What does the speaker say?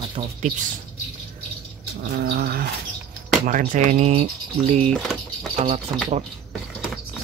Atau tips. Kemarin saya ini beli alat semprot.